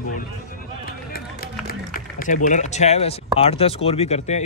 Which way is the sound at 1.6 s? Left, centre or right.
Left.